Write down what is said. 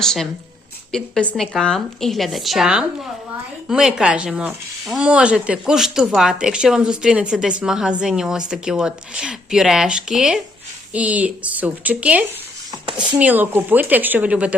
Нашим підписникам і глядачам ми кажемо, можете куштувати, якщо вам зустрінеться десь в магазині ось такі от пюрешки і супчики. Сміло купуйте, якщо ви любите.